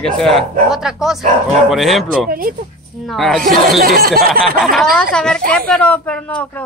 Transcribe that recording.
Que sea. Otra cosa. Como por ejemplo. Chilolito. No. Ah, chilolito. No, saber qué, pero no creo.